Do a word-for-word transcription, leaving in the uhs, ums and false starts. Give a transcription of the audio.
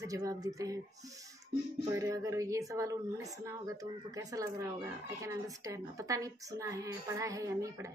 जवाब देते हैं, पर अगर ये सवाल उन्होंने सुना होगा तो उनको कैसा लग रहा होगा, I can understand. पता नहीं सुना है, पढ़ा है या नहीं पढ़ा है।